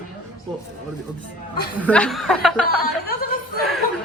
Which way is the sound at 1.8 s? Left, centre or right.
Centre.